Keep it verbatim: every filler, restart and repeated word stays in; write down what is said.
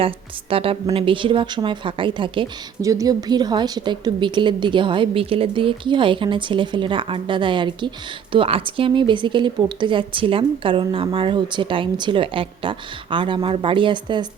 রাস্তাটা মানে বেশিরভাগ সময় ফাঁকাই থাকে, যদিও ভিড় হয় সেটা একটু বিকেলের দিকে হয়। বিকেলের দিকে কি হয়, এখানে ছেলেফেলেরা আড্ডা দেয় আর কি। তো আজকে আমি বেসিক্যালি পড়তে যাচ্ছিলাম, কারণ আমার হচ্ছে টাইম ছিল একটা, আর আমার বাড়ি আসতে আসতে।